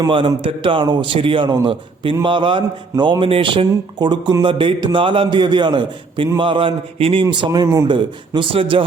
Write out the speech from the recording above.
തീരുമാനം തെറ്റാണോ ശരിയാണോ എന്ന്. പിന്മാറാൻ നോമിനേഷൻ കൊടുക്കുന്ന ഡേറ്റ് 4-ാം തീയതിയാണ്. പിന്മാറാൻ ഇനിയും സമയമുണ്ട്. നുസ്രത്.